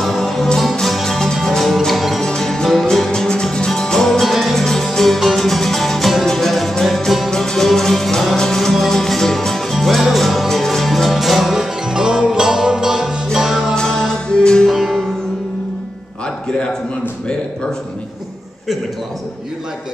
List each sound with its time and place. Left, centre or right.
0.0 s music: centre
3.1 s music: centre
4.3 s music: centre
4.6 s music: centre
13.7 s music: centre
14.7 s music: centre